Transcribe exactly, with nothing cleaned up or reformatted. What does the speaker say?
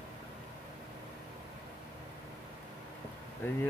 And you